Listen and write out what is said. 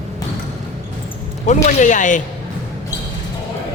ผลวัวใหญ่ๆ